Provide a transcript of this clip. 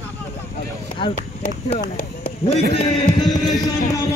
Wicket celebration.